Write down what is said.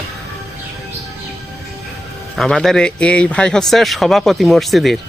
আমাদের এই ভাই হচ্ছে সভাপতি মসজিদের।